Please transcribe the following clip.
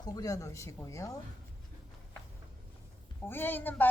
구부려 놓으시고요. 위에 있는